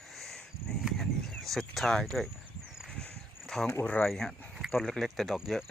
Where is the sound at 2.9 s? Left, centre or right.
Centre.